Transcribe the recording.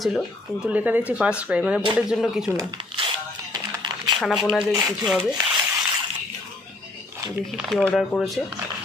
ছিল, কিন্তু লেখা দেখছি ফার্স্ট ক্রাই, মানে বোটের জন্য কিছু না, খানা পোনাদের কিছু হবে। দেখি কী অর্ডার করেছে।